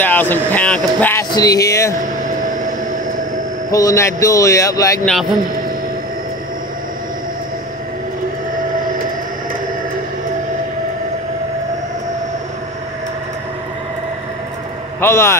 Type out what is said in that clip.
Thousand pound capacity here. Pulling that dually up like nothing. Hold on.